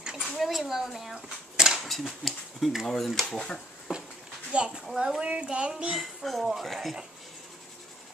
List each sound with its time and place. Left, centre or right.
0.4 s a child's voice: centre
1.9 s speech: centre
4.5 s speech: centre
4.8 s a woman's voice: centre
5.2 s speech: right
5.9 s speech: centre